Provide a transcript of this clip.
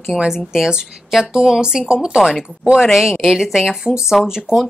Mais intensos, que atuam sim como tônico. Porém, ele tem a função de